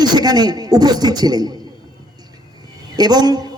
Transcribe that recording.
সেখানে উপস্থিত ছিলেন এবং।